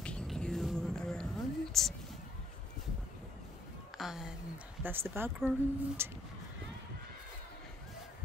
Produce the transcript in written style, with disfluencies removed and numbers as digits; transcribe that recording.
Taking you around, and that's the background.